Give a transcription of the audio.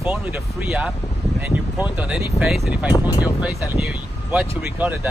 Phone with a free app, and you point on any face, and if I point your face, I'll hear what you recorded.